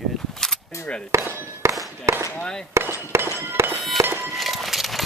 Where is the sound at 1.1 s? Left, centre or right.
Right.